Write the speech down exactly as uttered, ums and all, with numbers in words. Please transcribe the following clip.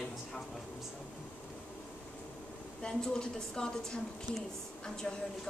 Must have her for himself. Then, daughter, discard the temple keys and your holy.